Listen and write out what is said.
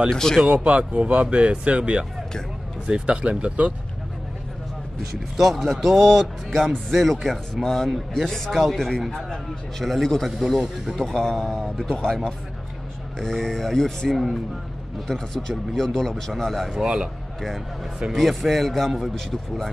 אליפות אירופה הקרובה בסרביה. כן. זה יפתח להם דלתות? בשביל לפתוח דלתות, גם זה לוקח זמן. יש סקאוטרים של הליגות הגדולות בתוך IMMAF. ה-UFC נותן חסות של $1,000,000 בשנה ל-IMMAF. וואלה. כן. יפה מאוד. PFL גם עובד בשיתוף פעולה.